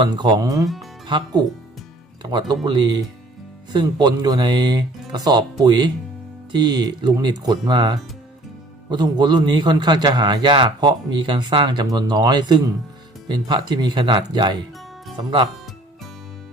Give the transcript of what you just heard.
วนของพระกุ จังหวัดลพบุรี ซึ่งปนอยู่ในกระสอบปุ๋ย ที่ลุงนิดขนมา วัตถุมงคลรุ่นนี้ค่อนข้างจะหายากเพราะมีการสร้างจำนวนน้อย ซึ่งเป็นพระที่มีขนาดใหญ่สำหรับ